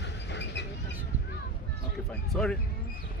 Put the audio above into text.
Okay, fine. Sorry.